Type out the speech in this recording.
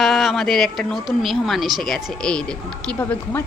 আমাদের একটা নতুন মেহমান এসে গেছে, এই দেখুন কিভাবে ঘুমাচ্ছে।